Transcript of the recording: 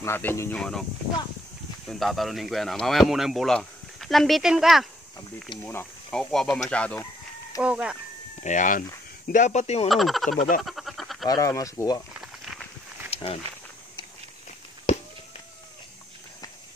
Natin yun yung ano. Yung tatalunin ko yan. Ah. Mamaya muna yung bola. Lambitin ko ah. Lambitin muna. Nakukuha ba masyado? Oo kaya. Ayan. Dapat yung ano, sa baba. Para mas kuha. Ayan.